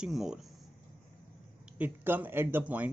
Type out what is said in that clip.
More. It come at the point.